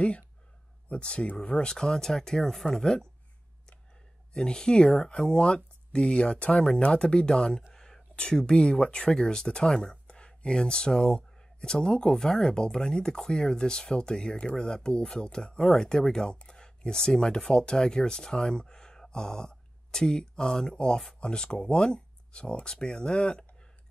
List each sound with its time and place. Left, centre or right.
0.8 s speech: left
1.7 s speech: centre
4.3 s speech: centre